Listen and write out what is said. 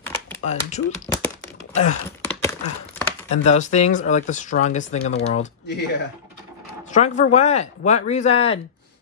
1, 2. And those things are like the strongest thing in the world. Yeah. Strong for what? What reason?